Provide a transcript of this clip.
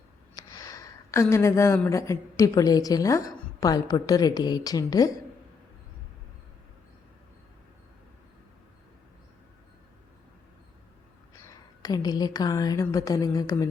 അങ്ങനെ ഇതാ നമ്മുടെ അടിപൊളിയായിട്ടുള്ള പാൽപ്പുട്ട് റെഡി ആയിട്ടുണ്ട്. കണ്ടില്ലേ, കാണുമ്പോൾ തന്നെ നിങ്ങൾക്ക്